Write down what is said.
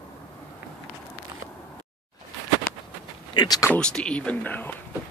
It's close to even now.